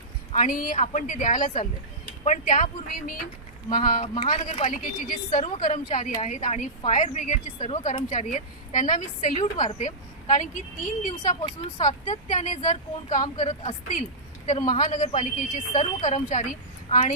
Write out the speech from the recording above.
आणि आपण ते द्यायला चाललोय. पण त्यापूर्वी मी महानगरपालिकेचे जे सर्व कर्मचारी आहेत आणि फायर ब्रिगेडचे सर्व कर्मचारी आहेत त्यांना मी सल्यूट मारते, कारण की 3 दिवसापासून सातत्याने जर कोण काम करत असतील तर महानगरपालिकेचे सर्व कर्मचारी आणि.